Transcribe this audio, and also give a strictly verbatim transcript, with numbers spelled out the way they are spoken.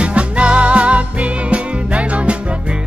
อำนาจมีในโลหิตพระคริสต์